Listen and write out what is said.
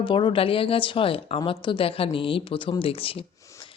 বড় ডালিয়া গাছ হয়, আমার তো দেখা নেই, এই প্রথম দেখছি।